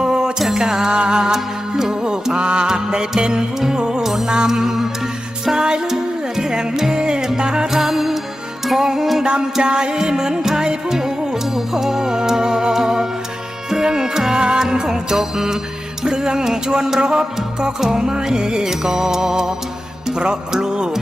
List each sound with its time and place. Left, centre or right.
0.0 s music: right
4.0 s music: centre
4.3 s music: right
5.6 s music: right
7.7 s music: centre
9.2 s music: right
16.0 s music: right